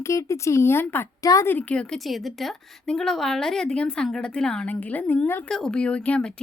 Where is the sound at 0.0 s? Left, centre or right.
Left.